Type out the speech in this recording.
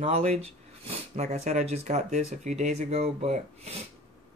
Knowledge. Like I said, I just got this a few days ago, but